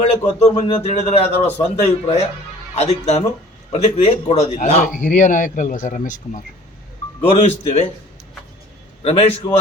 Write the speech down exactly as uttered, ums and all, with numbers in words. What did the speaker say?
ವೇಳೆ ಕೊತ್ತೂರು ಮಂಜುನಾಥ್ ಹೇಳಿದರೆ ಅದರ ಸ್ವಂತ ಅಭಿಪ್ರಾಯ, ಅದಕ್ಕೆ ನಾನು ಪ್ರತಿಕ್ರಿಯೆ ಕೊಡೋದಿಲ್ಲ. ಆದ್ರೆ ಹಿರಿಯ ನಾಯಕರಲ್ವಾ ಸರ್ ರಮೇಶ್ ಕುಮಾರ್? ಗೌರವಿಸ್ತೇವೆ ರಮೇಶ್ ಕುಮಾರ್.